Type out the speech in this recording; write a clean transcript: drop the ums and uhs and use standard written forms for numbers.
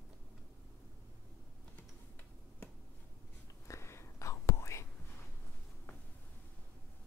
Oh boy.